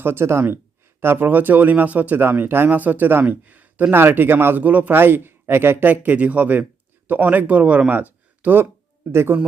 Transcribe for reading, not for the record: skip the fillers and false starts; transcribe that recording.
হচ্ছে দামি, তারপর হচ্ছে অলি মাছ হচ্ছে দামি, টাই মাছ হচ্ছে দামি। তো নারটিকা মাছগুলো প্রায় এক একটা 1 কেজি হবে। তো অনেক বড় বড় মাছ। তো দেখুন।